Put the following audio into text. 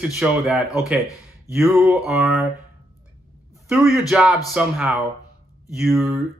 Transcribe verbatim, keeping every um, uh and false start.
Could show that, okay, you are, through your job somehow, you